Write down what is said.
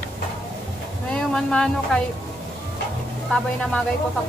Nuay yo man mano kay acaba ya na magay cosa